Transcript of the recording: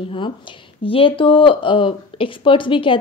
हाँ, ये तो एक्सपर्ट्स भी कहते।